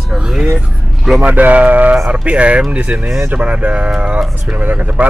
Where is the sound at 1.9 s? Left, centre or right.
Centre.